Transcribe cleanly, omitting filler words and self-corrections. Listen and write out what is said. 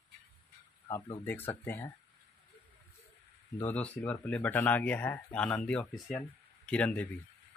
आप लोग देख सकते हैं दो दो silver play button आ गया है, आनंदी ऑफिशियल, किरण देवी।